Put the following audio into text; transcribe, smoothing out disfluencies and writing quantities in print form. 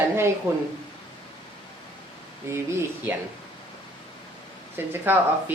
ฉันให้คุณวีวี่เขียน ฉันจะเข้าออฟฟิศ